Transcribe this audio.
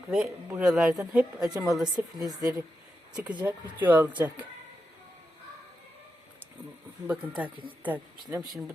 Ve buralardan hep acımalası filizleri çıkacak ve çoğalacak. Bakın takipçilerim, şimdi.